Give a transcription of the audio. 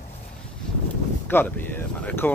Gotta be here, man.